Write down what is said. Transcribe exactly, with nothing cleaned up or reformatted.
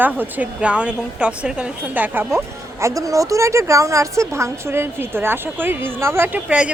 হচ্ছে গ্রাউন্ড এবং টপসের কালেকশন দেখাবো। একদম নতুন একটা গ্রাউন্ড আসছে ভাঙচুরের ভিতরে, আশা করি রিজনেবল একটা প্রাইজে।